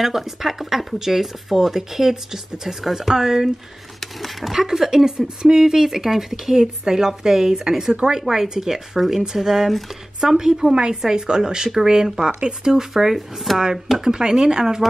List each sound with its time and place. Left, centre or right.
0.0 s speech: centre
4.0 s speech: centre